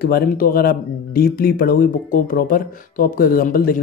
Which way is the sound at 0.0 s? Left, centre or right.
Left.